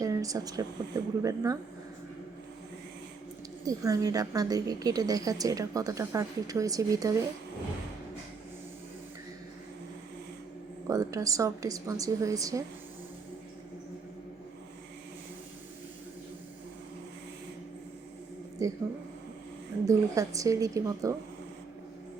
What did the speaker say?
Channel subscribe করতে ভুলবেন না। দেখুন, আমি এটা আপনাদেরকে কেটে দেখাচ্ছি এটা কতটা পারফেক্ট হয়েছে, ভিতরে কতটা সফট স্পঞ্জি হয়েছে। দেখুন, দুল খাচ্ছে রীতিমতো।